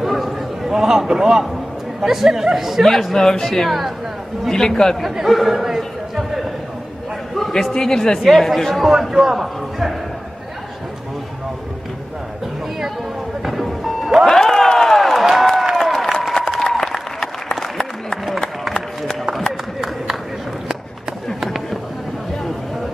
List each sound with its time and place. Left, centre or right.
0.0 s a sound: centre
0.7 s a man's voice: centre
2.8 s speech: centre
5.0 s chatter: centre
7.3 s a sound: centre
7.7 s speech: centre
8.2 s speech: centre
9.1 s a man's voice: centre
13.5 s music: centre
14.3 s a sound: centre
15.8 s applause: centre